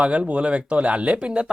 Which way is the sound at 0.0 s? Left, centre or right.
Right.